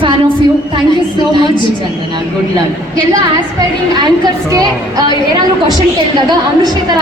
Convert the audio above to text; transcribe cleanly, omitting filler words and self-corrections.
Fan of you. Thank you so much. Chandana, good luck. ಎಲ್ಲ aspiring ಆಂಕರ್ಸ್ಗೆ ಏನಾದರೂ question ಕೇಳಿದಾಗ ಅನುಶ್ರೀ ಥರ.